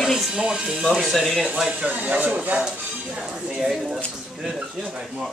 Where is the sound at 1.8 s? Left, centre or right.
Right.